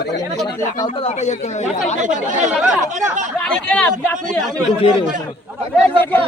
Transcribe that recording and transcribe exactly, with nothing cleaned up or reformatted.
इथून clear आहे.